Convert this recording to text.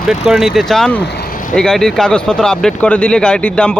Update করে নিতে চান, এই গাড়িটির কাগজপত্র আপডেট করে দিলে গাড়িটির দাম।